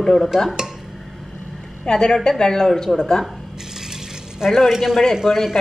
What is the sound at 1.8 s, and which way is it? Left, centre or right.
A woman's voice, left.